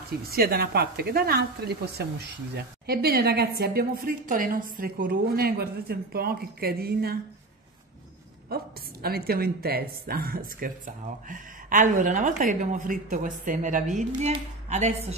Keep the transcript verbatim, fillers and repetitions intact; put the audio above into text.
Sia da una parte che dall'altra li possiamo uscire. Ebbene ragazzi, abbiamo fritto le nostre corone, guardate un po' che carina. Ops, la mettiamo in testa, scherzavo. Allora, una volta che abbiamo fritto queste meraviglie, adesso